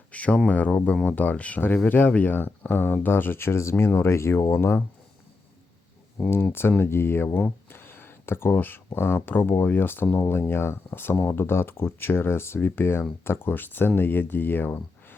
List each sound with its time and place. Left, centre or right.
0.1 s speech: left
6.4 s speech: left